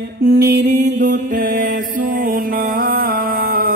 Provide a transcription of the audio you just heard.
නිරිඳුට ඇසුණා.